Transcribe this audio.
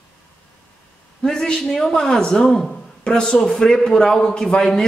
Não existe nenhuma razão para sofrer por algo que vai